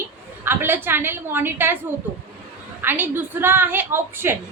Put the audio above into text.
आपलं channel monetise होतो. आणि दुसरा आहे ऑप्शन.